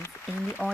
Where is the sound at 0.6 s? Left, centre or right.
Right.